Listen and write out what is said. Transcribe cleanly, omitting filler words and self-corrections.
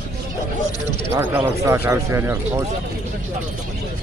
هاكا البساط عاوتاني الخوت.